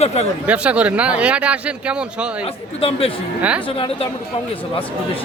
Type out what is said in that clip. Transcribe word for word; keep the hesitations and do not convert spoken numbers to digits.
ব্যবসা করি। ব্যবসা করেন না? এই হাটে আসেন কেমন স- আজকে একটু দাম বেশি। হ্যাঁ? পিছনে হাটের দাম একটু কম গেছিল, আজকে একটু বেশি।